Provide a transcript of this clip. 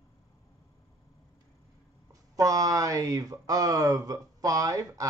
5 of 5.